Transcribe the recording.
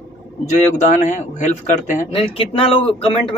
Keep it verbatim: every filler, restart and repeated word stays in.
जो योगदान है वो हेल्प करते हैं। नहीं, कितना लोग कमेंट में।